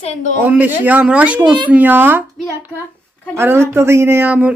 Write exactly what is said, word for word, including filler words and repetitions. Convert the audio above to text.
on beş Yağmur, aşk olsun ya. Bir dakika. Aralıkta da yine Yağmur.